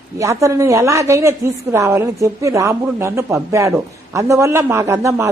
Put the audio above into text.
అతనిని ఎలాగైనా తీసుకురావాలని చెప్పి రాముడు నన్ను పంపాడు. అందువల్ల మా.